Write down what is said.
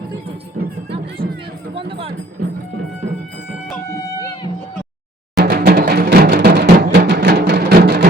বন্ধ কর।